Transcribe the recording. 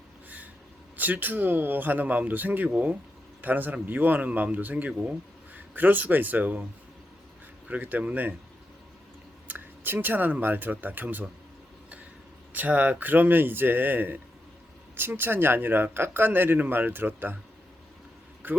질투하는 마음도 생기고 다른 사람 미워하는 마음도 생기고 그럴 수가 있어요. 그렇기 때문에 칭찬하는 말 들었다. 겸손. 자, 그러면 이제 칭찬이 아니라 깎아내리는 말을 들었다.